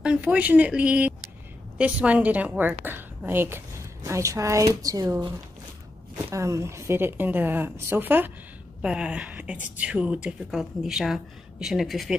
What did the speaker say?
Unfortunately, this one didn't work. Like, I tried to fit it in the sofa, but it's too difficult. Hindi siya nag-fit.